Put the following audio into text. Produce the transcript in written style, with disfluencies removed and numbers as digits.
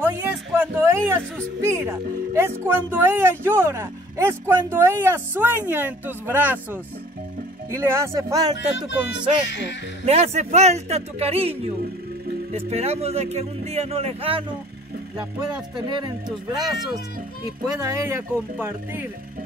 Hoy es cuando ella suspira, es cuando ella llora, es cuando ella sueña en tus brazos. Y le hace falta tu consejo, le hace falta tu cariño. Esperamos de que un día no lejano la puedas tener en tus brazos y pueda ella compartir.